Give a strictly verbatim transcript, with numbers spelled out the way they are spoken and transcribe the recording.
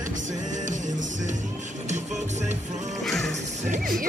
What are you?